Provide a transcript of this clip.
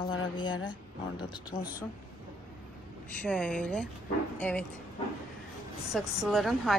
Bir yere orada tutunsun. Şöyle. Evet. Saksıların hali.